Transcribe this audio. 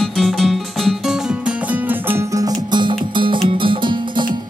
(no speech)